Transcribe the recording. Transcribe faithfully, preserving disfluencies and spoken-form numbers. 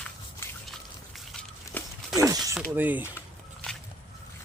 Sorry.